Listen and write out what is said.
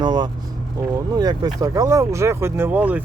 О, ну якось так. Але вже хоч не валить.